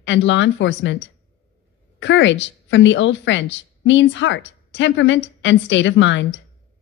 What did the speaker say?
and law enforcement. Courage, from the Old French, means heart, temperament, and state of mind.